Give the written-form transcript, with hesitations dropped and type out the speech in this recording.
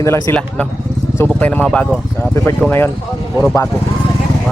Na lang sila, no? Subok tayo ng mga bago. So, prepared ko ngayon, puro bago.